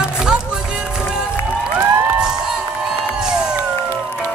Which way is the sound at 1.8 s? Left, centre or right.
Centre.